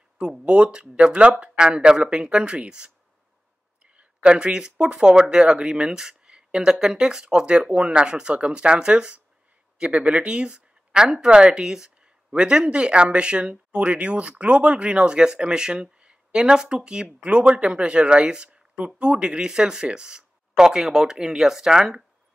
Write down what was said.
to both developed and developing countries. Countries put forward their agreements in the context of their own national circumstances, capabilities, and priorities within the ambition to reduce global greenhouse gas emission enough to keep global temperature rise to 2 degrees Celsius. Talking about India's stand,